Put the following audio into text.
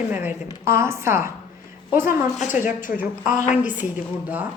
Verdim. A sağ. O zaman açacak çocuk A hangisiydi burada?